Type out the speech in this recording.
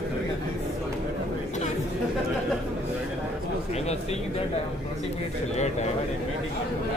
I was thinking that I am 20 minutes late. I had a meeting.